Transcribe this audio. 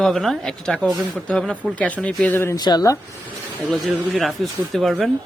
হবে না, একটি টাকা অগ্রিম করতে হবে না, ফুল ক্যাশ অনেই পেয়ে যাবেন ইনশাআল্লাহ। এগুলো যেভাবে খুশি রাফ ইউজ করতে পারবেন।